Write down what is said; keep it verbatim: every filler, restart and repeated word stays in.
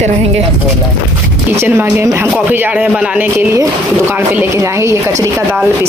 रहेंगे। किचन में आगे हम कॉफ़ी जा रहे हैं बनाने के लिए, दुकान पे लेके जाएंगे। ये कचरी का दाल।